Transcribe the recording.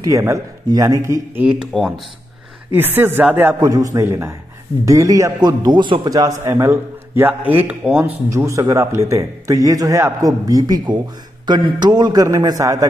ml यानी कि 8 ounce. इससे ज्यादा आपको जूस नहीं लेना है। डेली आपको 250 ml या 8 औंस जूस अगर आप लेते हैं तो ये जो है आपको बीपी को कंट्रोल करने में सहायता।